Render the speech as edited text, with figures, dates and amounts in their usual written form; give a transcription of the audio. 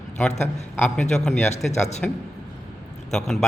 অর্থাৎ আপনি যখন নিয়ে আসতে যাচ্ছেন তখন।